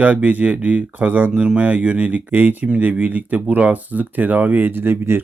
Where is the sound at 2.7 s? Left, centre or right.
Right.